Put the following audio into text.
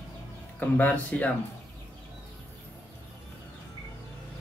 Kembar siam.